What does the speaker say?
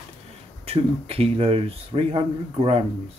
2 kilos 300 grams.